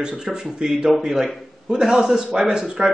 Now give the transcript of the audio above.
Your subscription feed, don't be like, who the hell is this? Why am I subscribed?